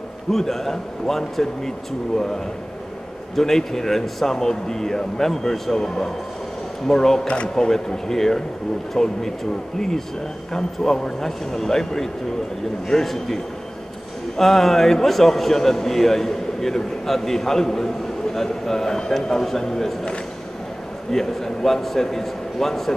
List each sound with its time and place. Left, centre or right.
0.3 s a man's voice: centre
3.3 s a man's voice: centre
7.2 s speech: left
7.5 s a man's voice: centre
21.1 s a man's voice: centre